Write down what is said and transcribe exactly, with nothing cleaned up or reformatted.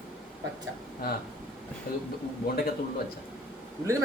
പച്ച. ആ, അത് ബോണ്ടക്കകത്തുള്ള പച്ച. ഉള്ളിൽ.